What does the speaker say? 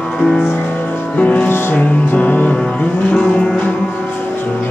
人生的路。